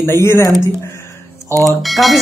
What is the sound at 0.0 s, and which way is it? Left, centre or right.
Speech, left.